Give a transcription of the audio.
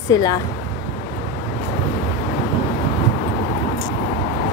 Sila.